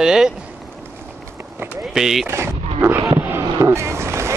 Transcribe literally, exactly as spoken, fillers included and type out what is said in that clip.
It? Bait.